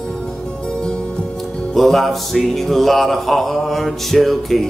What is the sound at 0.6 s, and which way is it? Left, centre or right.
Music, centre.